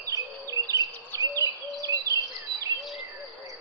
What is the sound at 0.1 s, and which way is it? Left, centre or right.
Bird, right.